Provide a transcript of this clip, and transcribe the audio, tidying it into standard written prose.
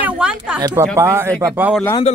Aguanta. El papá Orlando.